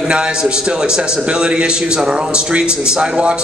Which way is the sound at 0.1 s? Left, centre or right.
Centre.